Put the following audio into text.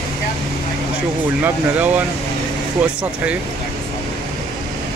شوفوا المبنى دون فوق السطح إيه.